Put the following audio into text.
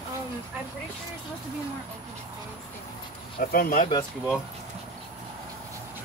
I'm pretty sure it's supposed to be a more open space. I found my basketball.